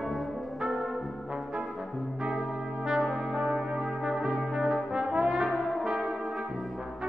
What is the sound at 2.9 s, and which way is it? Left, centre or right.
Brass instrument, centre.